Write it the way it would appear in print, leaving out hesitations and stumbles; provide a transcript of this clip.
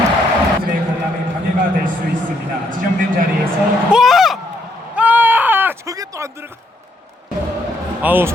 들의 관람에 방해가 될 수 있습니다. 지정된 자리에서 와! 아, 저게 또 안 들어가. 아우.